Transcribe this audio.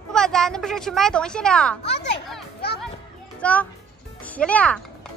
土包子，你不是去买东西了？哦，对，走，走，去了。